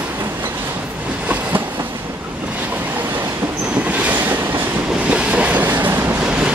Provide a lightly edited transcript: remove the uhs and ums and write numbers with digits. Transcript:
(no speech)